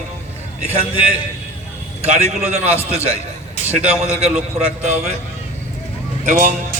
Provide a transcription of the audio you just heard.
এখান দিয়ে গাড়িগুলো যেন আসতে চাই সেটা আমাদেরকে লক্ষ্য রাখতে হবে। এবং।